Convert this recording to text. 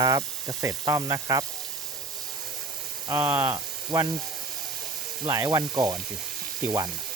ครับเกษตรต้อมนะครับ วัน หลายวันก่อนสิกี่วันอะ